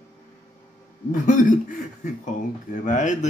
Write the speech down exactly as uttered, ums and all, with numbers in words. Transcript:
Qolum qıraydı.